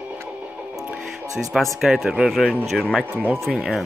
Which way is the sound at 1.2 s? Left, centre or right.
Right.